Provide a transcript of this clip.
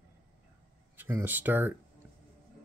It's going to start.